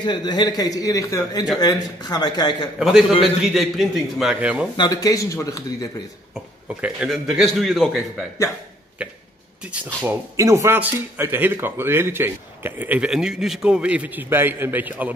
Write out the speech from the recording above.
De hele keten inrichten, end-to-end, gaan wij kijken. En wat heeft dat met 3D-printing te maken, Herman? Nou, de casings worden ge-3D-print. Oh, oké. En de rest doe je er ook even bij? Ja. Kijk, dit is nog gewoon innovatie uit de hele kant, de hele chain. Kijk, even, en nu komen we eventjes bij een beetje alle